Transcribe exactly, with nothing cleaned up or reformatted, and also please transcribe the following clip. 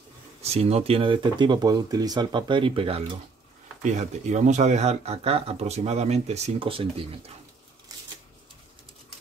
Si no tiene de este tipo, puede utilizar papel y pegarlo. Fíjate, y vamos a dejar acá aproximadamente cinco centímetros.